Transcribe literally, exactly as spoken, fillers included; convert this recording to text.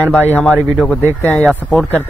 भाई हमारी वीडियो को देखते हैं या सपोर्ट करते।